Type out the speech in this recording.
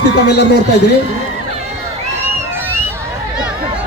ತಾವೆಲ್ಲರೂ ನೋಡ್ತಾ ಇದ್ದೀರಿ.